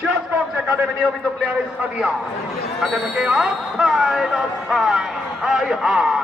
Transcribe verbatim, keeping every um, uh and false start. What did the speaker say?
Sirajganj academy নিয়মিত player Sadia তাদের থেকে offside, offside, high high.